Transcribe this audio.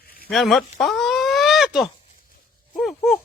แม่นหมด ป๊าดโธ่ โอ้โห